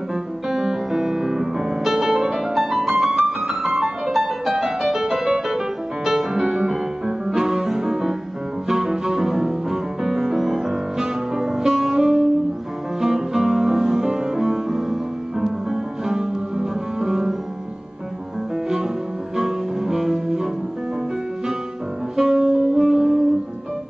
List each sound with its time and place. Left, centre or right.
0.5 s music: centre
19.3 s music: centre
22.1 s music: centre